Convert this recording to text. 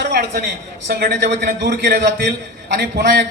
सर्व अडचणी संघटनेच्या वतीने दूर केल्या जातील. आणि पुन्हा एक.